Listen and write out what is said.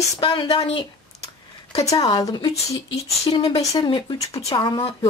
Ben de hani kaça aldım? 3.25'e mi? 3.5'a mı? Yok.